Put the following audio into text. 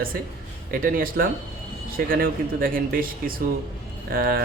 আছে, এটা নিয়ে আসলাম। সেখানেও কিন্তু দেখেন বেশ কিছু।